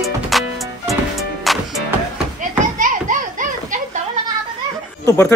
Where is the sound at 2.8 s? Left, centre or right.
Right.